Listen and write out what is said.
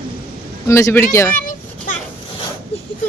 ഉമ്മച്ചി പിടിക്കാവ.